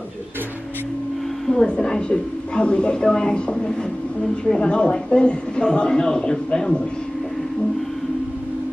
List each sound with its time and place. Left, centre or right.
1.5 s a woman's voice: centre